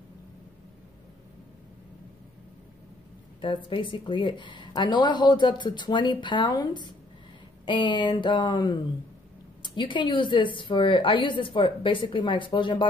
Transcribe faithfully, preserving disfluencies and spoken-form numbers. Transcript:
That's basically it. I know it holds up to twenty pounds, and um, you can use this for, I use this for basically my explosion box.